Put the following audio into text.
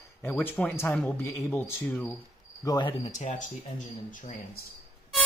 At which point in time we'll be able to go ahead and attach the engine and trans.